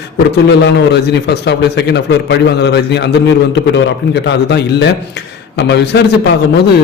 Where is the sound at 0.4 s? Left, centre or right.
Left.